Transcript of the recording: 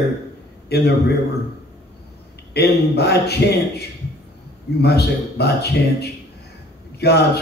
In the river. And by chance, you might say by chance, God